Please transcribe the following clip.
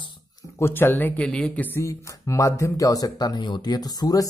को चलने के लिए किसी माध्यम की आवश्यकता नहीं होती है। तो सूरज।